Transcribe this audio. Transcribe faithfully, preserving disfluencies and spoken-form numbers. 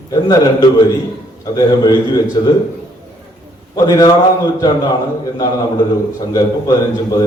എന്ന രണ്ടു വരി അദ്ദേഹം എഴുതി വെച്ചത് പതിനാറാം നൂറ്റാണ്ടാണ് എന്നാണ് നമ്മുടെ ഒരു സങ്കല്പം. പതിനഞ്ചും.